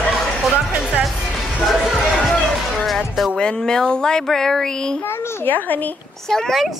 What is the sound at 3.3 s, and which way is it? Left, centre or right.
A child's voice, centre.